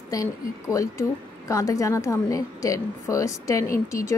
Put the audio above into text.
Than equal to, कहाँ तक जाना था हमने, 10, फर्स्ट 10 इंटीजर।